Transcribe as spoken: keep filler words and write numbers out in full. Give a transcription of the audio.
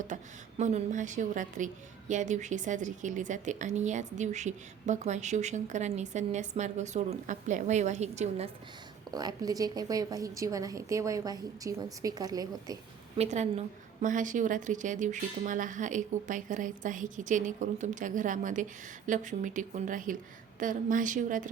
होता, म्हणून महाशिवरात्री या दिवशी साजरी केली जाते. आणि याच दिवशी भगवान शिवशंकरांनी संन्यास मार्ग सोडून आपल्या वैवाहिक जीवनास आपले जे काही वैवाहिक जीवन आहे ते वैवाहिक जीवन स्वीकारले होते. मित्रांनो, महाशिवरात्रीच्या दिवशी तुम्हाला हा एक उपाय करायचा आहे की जेणेकरून तुमच्या घरामध्ये लक्ष्मी टिकून राहील. तर महाशिवरात्री.